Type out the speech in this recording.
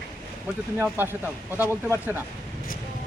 বলছে তুমি আমার পাশে থাকো, কথা বলতে পারছে না।